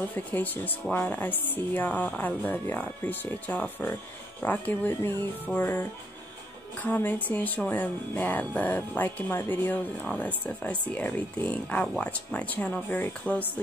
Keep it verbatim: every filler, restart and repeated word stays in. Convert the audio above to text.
Notification squad, I see y'all. I love y'all. I appreciate y'all for rocking with me, for commenting, showing mad love, liking my videos and all that stuff. I see everything. I watch my channel very closely.